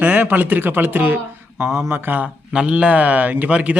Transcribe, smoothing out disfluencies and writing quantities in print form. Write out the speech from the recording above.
பழுத்திருக்க பழுத்துரு. ஆமாக்கா, நல்லா இங்க பாரு.